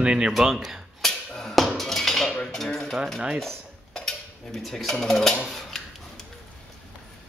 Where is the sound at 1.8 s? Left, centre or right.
Centre.